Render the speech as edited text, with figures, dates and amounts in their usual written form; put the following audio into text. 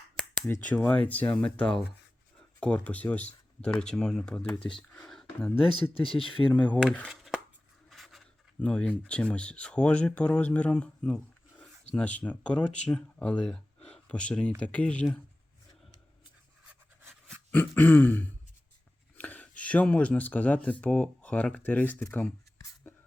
Відчувається метал в корпусі. Ось, до речі, можна подивитись на 10 тисяч фірми Гольф. Ну, він чимось схожий по розмірам. Ну, значно коротше, але по ширині такий же. Що можна сказати по характеристикам?